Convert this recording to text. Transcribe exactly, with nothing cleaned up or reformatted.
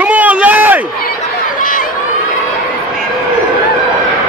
Come on, Lay!